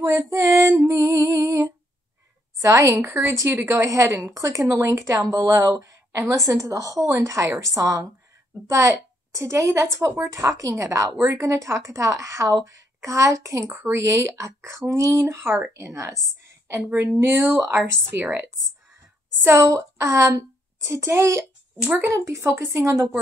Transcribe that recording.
within me. So I encourage you to go ahead and click in the link down below and listen to the whole entire song. But today, that's what we're talking about. We're going to talk about how God can create a clean heart in us and renew our spirits. So today, we're going to be focusing on the